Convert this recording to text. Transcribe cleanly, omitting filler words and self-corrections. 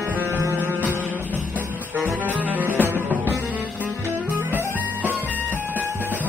(no speech)